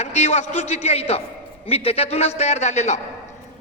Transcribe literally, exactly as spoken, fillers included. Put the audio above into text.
कारण की ही वस्तुस्थिती आहे इथं, मी त्याच्यातूनच तयार झालेला.